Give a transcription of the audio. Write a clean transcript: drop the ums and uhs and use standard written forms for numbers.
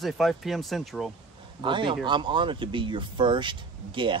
5 p.m. Central. We'll be here. I'm honored to be your first guest.